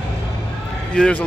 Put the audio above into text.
There's a